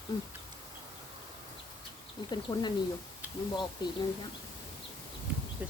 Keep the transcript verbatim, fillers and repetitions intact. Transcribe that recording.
อืม มันเป็นคนนั่นนี่อยู่ มันบออกปีกนั่นจ้ะ